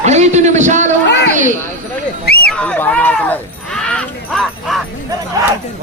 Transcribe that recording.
5 నిమిషాలు ఉన్నది. బాగా.